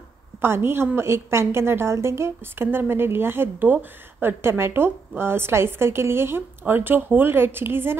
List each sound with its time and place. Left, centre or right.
0.4 s a woman's voice: right